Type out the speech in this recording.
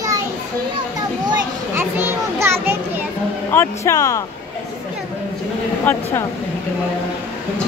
ऐसे ही वो गाते थे। अच्छा अच्छा।